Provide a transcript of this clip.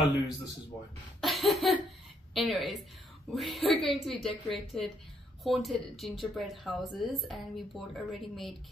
I lose, this is why. Anyways, we are going to be decorated haunted gingerbread houses, and we bought a ready-made.